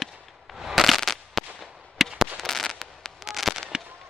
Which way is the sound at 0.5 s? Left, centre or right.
Centre.